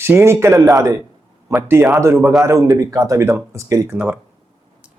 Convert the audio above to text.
ക്ഷീണിക്കലല്ലാതെ മറ്റ് യാതൊരു ഉപകാരവും ലഭിക്കാത്ത വിധം നിസ്കരിക്കുന്നവർ.